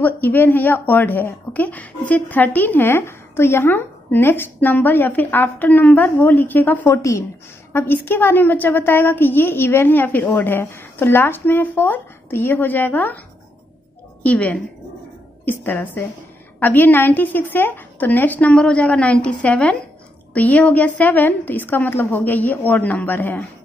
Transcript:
वो इवन है या ऑड है। ओके, जैसे 13 है तो यहाँ नेक्स्ट नंबर या फिर आफ्टर नंबर वो लिखेगा 14। अब इसके बारे में बच्चा बताएगा कि ये इवन है या फिर ऑड है। तो लास्ट में है 4, तो ये हो जाएगा इवन, इस तरह से। अब ये 96 है तो नेक्स्ट नंबर हो जाएगा 97, तो ये हो गया 7, तो इसका मतलब हो गया ये ऑड नंबर है।